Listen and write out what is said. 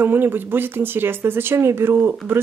Кому-нибудь будет интересно, зачем я беру.